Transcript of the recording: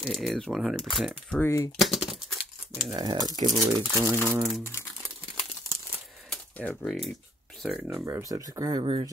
It is 100% free, and I have giveaways going on every certain number of subscribers.